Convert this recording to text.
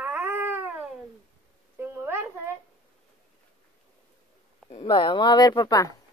Sin moverse. Vaya, vamos a ver, papá.